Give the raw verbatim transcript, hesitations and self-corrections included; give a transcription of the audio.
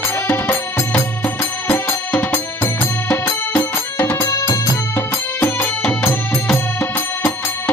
(no speech)